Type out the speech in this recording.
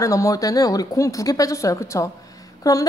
넘어올 때는 우리 공 두 개 빼줬어요. 그쵸? 그런데